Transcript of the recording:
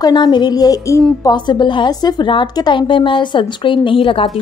करना मेरे लिए इम्पॉसिबल है। सिर्फ रात के टाइम पे मैं सनस्क्रीन नहीं लगाती।